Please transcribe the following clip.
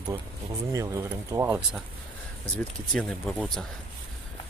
Розуміли, орієнтувалися, звідки ціни беруться.